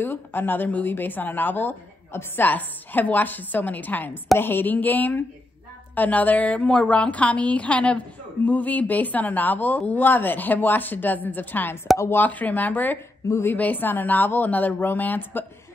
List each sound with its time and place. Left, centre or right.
0.0 s a woman's voice: left